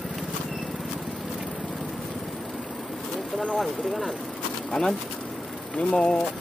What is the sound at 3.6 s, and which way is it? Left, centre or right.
Speech, centre.